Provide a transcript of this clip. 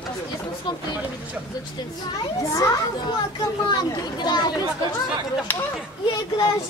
Я с носком ты за 14. Знаешь, за какую команду играю? Я играю.